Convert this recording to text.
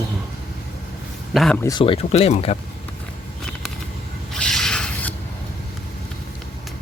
ด้ามนี่สวยทุกเล่มครับ